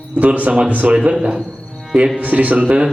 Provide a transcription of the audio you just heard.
दोन समाधी सोहळे बरं का. एक श्री संत.